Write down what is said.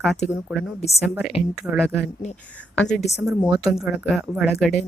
ಖಾತೆಗೂ ಕೂಡ ಡಿಸೆಂಬರ್ 8ರೊಳಗನೆ, ಅಂದರೆ ಡಿಸೆಂಬರ್ 31ರೊಳಗಡೆ.